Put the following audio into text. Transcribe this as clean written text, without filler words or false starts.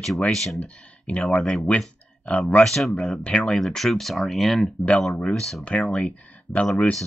Situation. You know, are they with Russia? Apparently the troops are in Belarus. Apparently Belarus